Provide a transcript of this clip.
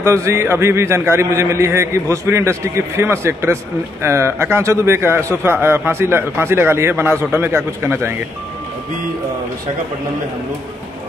यादव जी, अभी भी जानकारी मुझे मिली है कि भोजपुरी इंडस्ट्री की फेमस एक्ट्रेस आकांक्षा दुबे का सोफा फांसी लगा ली है बनारस होटल में, क्या कुछ कहना चाहेंगे? अभी विशाखापट्टनम में हम लोग।